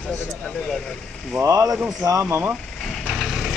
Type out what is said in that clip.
वालेकुम सलाम मामा।